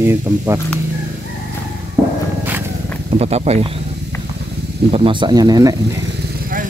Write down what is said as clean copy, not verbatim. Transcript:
Ini tempat apa ya? Tempat masaknya nenek ini.